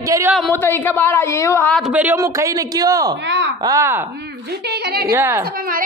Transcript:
कह रियो, मु तो इके बार आई हाथ फेरियो, मु कई नी कियो। हाँ। हाँ। झूठे करे, सब हमारे।